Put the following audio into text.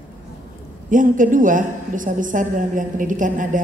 Yang kedua, dosa besar dalam bidang pendidikan.